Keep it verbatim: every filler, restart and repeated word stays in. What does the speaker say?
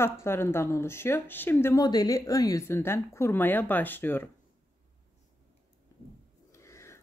Katlarından oluşuyor. Şimdi modeli ön yüzünden kurmaya başlıyorum.